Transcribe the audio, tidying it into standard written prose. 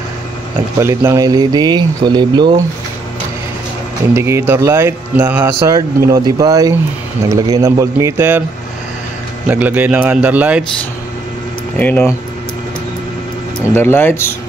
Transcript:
Nagpalit ng LED, kulay blue. Indicator light ng hazard, minodify. Naglagay ng voltmeter. Naglagay ng underlights. Ayun o. Underlights.